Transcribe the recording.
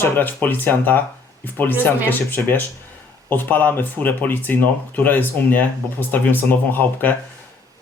Przebrać w policjanta i w policjantkę Rozumiem. się przebierz. Odpalamy furę policyjną, która jest u mnie, bo postawiłem sobie nową chałupkę.